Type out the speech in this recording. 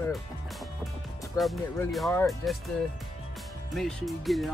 Scrubbing it really hard just to make sure you get it.